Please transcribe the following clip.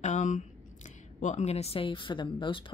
Well, I'm going to say for the most part.